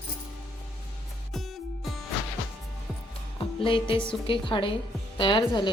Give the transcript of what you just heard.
आपले इथे सुके खाडे तयार झाले.